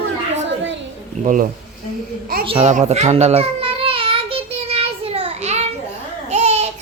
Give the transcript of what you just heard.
বলো, সারা পাতা ঠান্ডা লাগ। আগের দিন আইছিল।